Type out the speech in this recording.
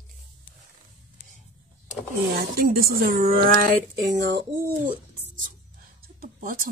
Yeah, I think this is a right angle. Oh, it's at the bottom.